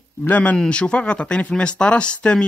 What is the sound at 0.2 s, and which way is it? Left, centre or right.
Speech, left.